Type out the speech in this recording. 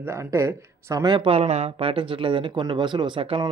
అంటే సమయపాలన పాటించట్లేదని, కొన్ని బస్సులు సకాలంలో.